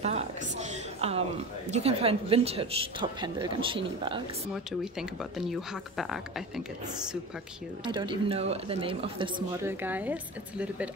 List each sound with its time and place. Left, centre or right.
0.0 s speech: right
5.4 s speech: centre
7.8 s speech: centre
9.6 s a woman's voice: centre